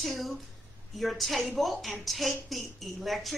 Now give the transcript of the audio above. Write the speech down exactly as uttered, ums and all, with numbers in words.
To your table and take the electric.